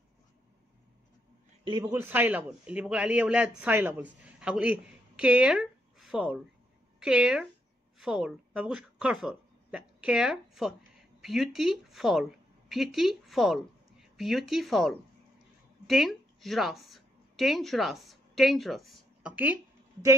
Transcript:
اللي بقول syllable، اللي بقول عليه يا ولاد syllables. هقول إيه؟ Careful، careful، ما بقولش careful، لا، careful. Beautiful، beautiful، beautiful. Dangerous، dangerous، dangerous. Okay.